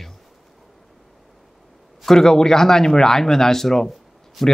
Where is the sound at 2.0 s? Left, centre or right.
Centre.